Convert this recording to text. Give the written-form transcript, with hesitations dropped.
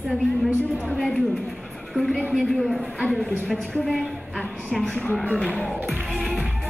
Slaví mažoretkové duo, konkrétně duo Adelky Špačkové a Šáši Kůrkové.